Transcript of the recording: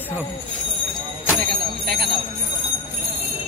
টাকা নাও, টাকা নাও।